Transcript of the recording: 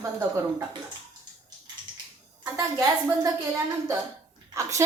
बंद करून टाकला. आता गॅस बंद केल्यानंतर अक्षय.